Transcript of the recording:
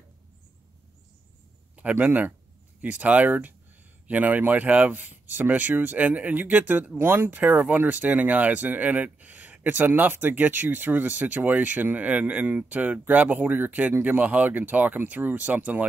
I've been there. He's tired. You know, he might have some issues. And you get the one pair of understanding eyes, and it's enough to get you through the situation and to grab a hold of your kid and give him a hug and talk him through something like